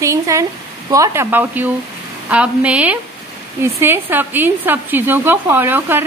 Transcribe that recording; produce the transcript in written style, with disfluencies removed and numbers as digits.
Things and what about you? अब मैं इन सब चीज़ों को फॉलो कर।